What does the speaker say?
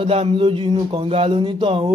Ó dá mi lójú inú kànga lonítọ̀hún.